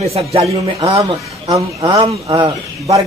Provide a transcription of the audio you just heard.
सब जालियों में आम आम आम।